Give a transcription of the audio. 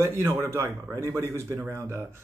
But you know what I'm talking about, right? Anybody who's been around